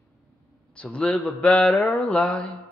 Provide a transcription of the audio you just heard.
To live a better life.